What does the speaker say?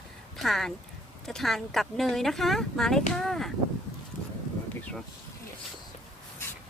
ทานจะทานกับเนยนะคะ มาเลยค่ะ This one.